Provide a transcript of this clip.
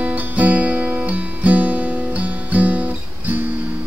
(no speech)